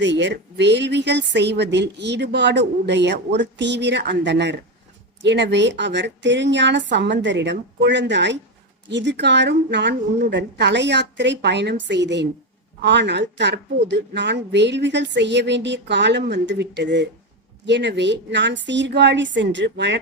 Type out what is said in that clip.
வேள்விகள் செய்வதில் ஈடுபாடு உடைய ஒரு தீவிர அந்தணர். எனவே அவர் திருஞான சம்பந்தரிடம், குழந்தாய், இதுகாறும் நான் உன்னுடன் தல யாத்திரை பயணம் செய்தேன். ஆனால் தற்போது நான் வேள்விகள் செய்ய வேண்டிய காலம் வந்துவிட்டது. எனவே நான் சீர்காழி சென்று.